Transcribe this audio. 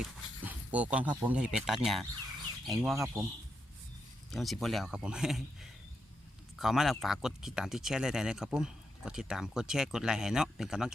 ปลูกก่อนครับผมจะไปตัดหญ้า ให้งัวครับผม เดี๋ยวมันสิบ่แล้วครับผม เข้ามาแล้วฝากกดติดตามที่แชร์เลยได้เลยครับผมกดติดตามกดแชร์กดไลค์ให้เนาะเป็นกำลัง